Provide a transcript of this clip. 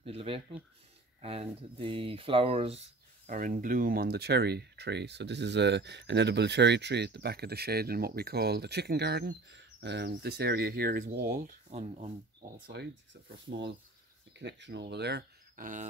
Middle of April, and the flowers are in bloom on the cherry tree. So this is an edible cherry tree at the back of the shed in what we call the chicken garden. This area here is walled on all sides except for a small connection over there.